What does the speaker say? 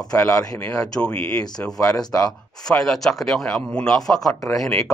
پھیلا رہے نیں، جو وی اس وائرس دا فائدہ چکدیاں ہویاں منافع کھٹ رہے نیں۔